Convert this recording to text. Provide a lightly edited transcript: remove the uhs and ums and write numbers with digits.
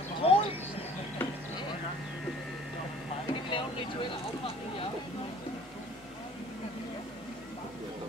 Kan vi lave en rituel afbrænding i aften?